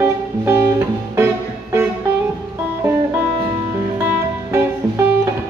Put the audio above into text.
(no speech)